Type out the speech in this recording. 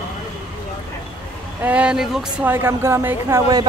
And it looks like I'm gonna make my way